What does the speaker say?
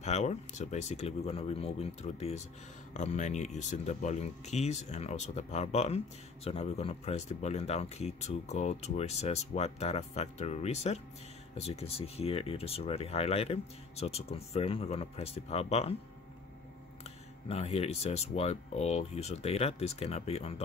Power. So basically we're going to be moving through this menu using the volume keys and also the power button. So now we're going to press the volume down key to go to where it says wipe data factory reset. As you can see here, it is already highlighted. So to confirm, we're going to press the power button. Now here it says wipe all user data. This cannot be undone.